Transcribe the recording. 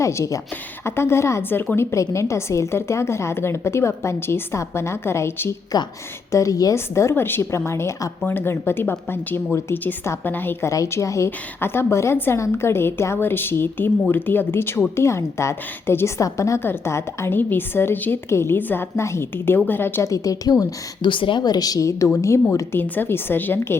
काळजी घ्या. आता घरात जर कोणी प्रेग्नेंट असेल तर त्या घरात गणपती बाप्पांची स्थापना करायची का? तर येस, दरवर्षीप्रमाणे आपण गणपती बाप्पांची मूर्तीची स्थापना ही करायची आहे. आता बऱ्याच जणांकडे त्या वर्षी ती मूर्ती अगदी छोटी आणतात, त्याची स्थापना करतात आणि विसर्जित केली जात नाही. ती देवघराच्या तिथे ठेवून दुसऱ्या वर्षी दोन्ही मूर्तींचं विसर्जन केलं.